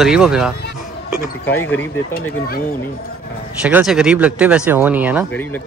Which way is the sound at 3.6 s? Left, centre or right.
Centre.